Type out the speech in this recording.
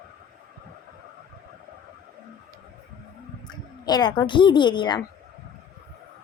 এ দেখো ঘি দিয়ে দিলাম।